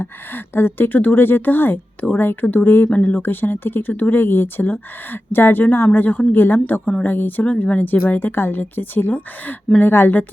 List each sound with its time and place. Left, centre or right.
0.0 s a woman's voice: left